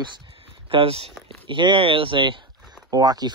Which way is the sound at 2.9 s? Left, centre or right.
Right.